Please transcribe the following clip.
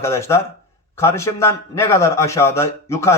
Arkadaşlar, karışımdan ne kadar aşağıda yukarı.